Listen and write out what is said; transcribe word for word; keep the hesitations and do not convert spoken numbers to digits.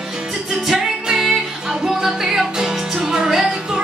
To, to take me, I wanna be a victim, ready for.